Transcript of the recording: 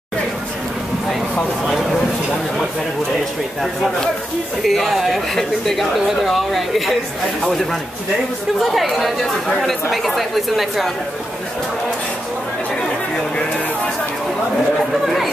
I call this what better would illustrate that than the weather? Yeah, I think they got the weather all right. How was it running? It was okay, just wanted to make it safely to the next round. Feel good? I feel okay.